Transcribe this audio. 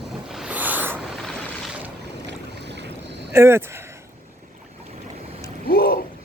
Evet.